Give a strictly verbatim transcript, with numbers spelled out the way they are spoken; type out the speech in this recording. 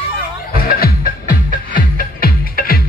(no speech)